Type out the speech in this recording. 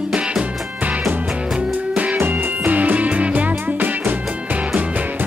Seeing nothing.